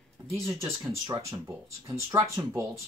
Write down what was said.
These are just construction bolts. Construction bolts